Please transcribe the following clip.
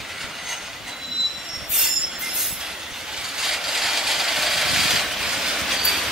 (no speech)